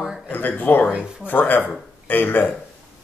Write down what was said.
And the glory forever. Amen.